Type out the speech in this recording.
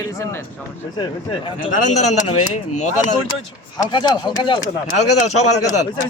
দাঁড়ান দাঁড়ান দাঁড়ান ভাই, মজা না। হালকা জাল, হালকা জাল, হালকা জাল, সব হালকা জাল।